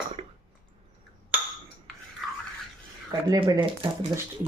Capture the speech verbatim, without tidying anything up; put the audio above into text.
ಕಡಲೆಬೇಳೆ ಗಾತ್ರದಷ್ಟು.